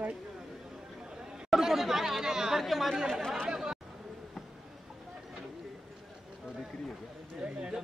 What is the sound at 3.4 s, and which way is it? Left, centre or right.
Chatter, centre.